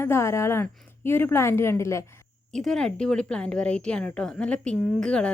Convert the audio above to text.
ധാരാളമാണ്. ഈ ഒരു പ്ലാന്റ് കണ്ടില്ലേ, ഇതൊരു അടിപൊളി പ്ലാന്റ് വെറൈറ്റിയാണ് കേട്ടോ. നല്ല പിങ്ക് കളർ.